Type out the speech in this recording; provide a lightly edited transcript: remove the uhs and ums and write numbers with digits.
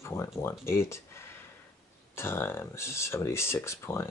0.18 times 76.